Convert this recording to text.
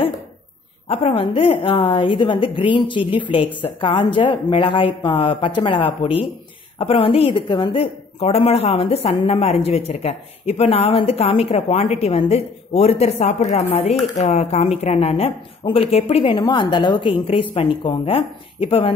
அப்புறம் வந்து இது வந்து green chilli flakes, காஞ்ச மிளகாய், பச்சை மிளகாய் பொடி. அப்புறம் வந்து இதுக்கு வந்து கொடமிளகா வந்து சன்னமாக அரிஞ்சு வச்சுருக்கேன். இப்போ நான் வந்து காமிக்கிற குவான்டிட்டி வந்து ஒருத்தர் சாப்பிட்ற மாதிரி காமிக்கிறேன் நான். உங்களுக்கு எப்படி வேணுமோ அந்த அளவுக்கு இன்க்ரீஸ் பண்ணிக்கோங்க. இப்போ.